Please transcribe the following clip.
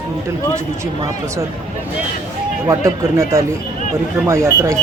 Quintal खिचडीचे महाप्रसाद वाटप करण्यात आले. परिक्रमा यात्रा ही.